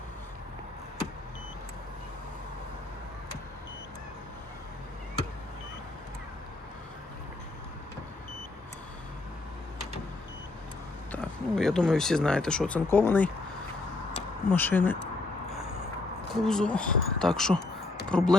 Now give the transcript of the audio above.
Так, ну я думаю, всі знаєте, що оцинкований машини кузов. Так що проблем.